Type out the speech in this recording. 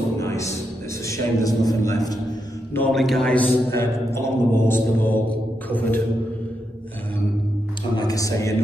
Nice. It's a shame there's nothing left. Normally, guys, along the walls they're all covered, and like I say, you